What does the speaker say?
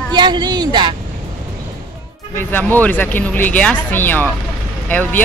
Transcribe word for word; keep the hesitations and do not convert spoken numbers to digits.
Tia linda. Meus amores, aqui no Liga é assim, ó. É o dia.